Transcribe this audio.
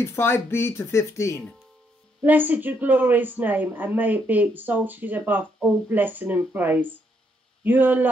5b to 15. Blessed your glorious name, and may it be exalted above all blessing and praise. You